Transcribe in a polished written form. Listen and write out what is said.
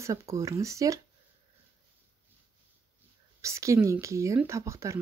Жасап көріңіздер. Піскеннен кейін табақтарымызға.